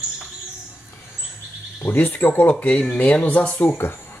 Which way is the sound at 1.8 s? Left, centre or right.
Left.